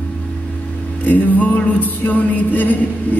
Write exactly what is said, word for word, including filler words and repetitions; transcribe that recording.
Evoluzioni degli